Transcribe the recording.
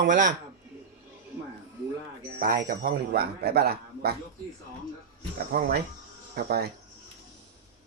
องไหมล่ะ ไปกลับห้องดีกว่า ไปป่ะล่ะ ไป กลับห้องไหมเอาไป